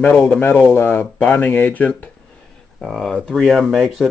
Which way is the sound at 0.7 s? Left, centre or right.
Left.